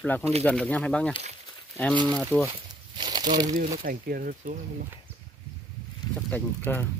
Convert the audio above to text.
Là không đi gần được nha mấy bác nha. Em tua. Rồi nó cành kia nó xuống. Chắc cành.